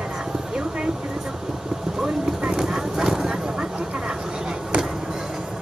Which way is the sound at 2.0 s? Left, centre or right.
Centre.